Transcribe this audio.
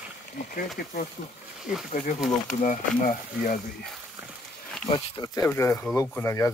Відкрити просто і покажи, головку нав'язує. Бачите, оце вже головку нав'язує.